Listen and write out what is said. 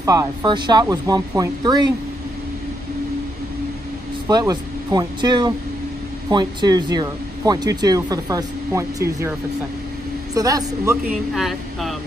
5. First shot was 1.3. Split was 0.2, 0.20, 0.22 for the first, 0.20 for the second. So that's looking at